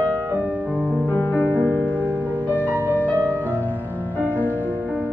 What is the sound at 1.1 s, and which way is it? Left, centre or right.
Music, left.